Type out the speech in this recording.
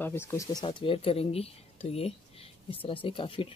आप इसको इसके साथ वेयर करेंगी तो ये इस तरह से काफ़ी।